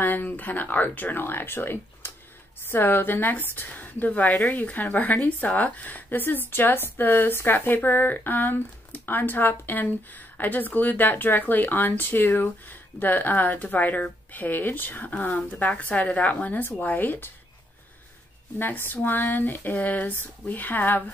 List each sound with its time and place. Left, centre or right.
0.0 s a woman's voice: left
18.6 s a woman's voice: left